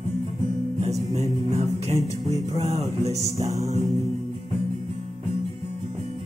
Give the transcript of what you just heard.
As men of Kent we proudly stand.